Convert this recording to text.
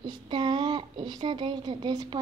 Está dentro desse.